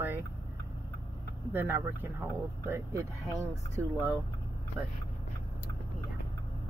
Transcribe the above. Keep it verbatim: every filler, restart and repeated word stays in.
The number can hold, but it hangs too low. But yeah.